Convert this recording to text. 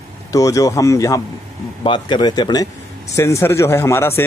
तो जो हम यहाँ बात कर रहे थे अपने सेंसर जो है हमारा।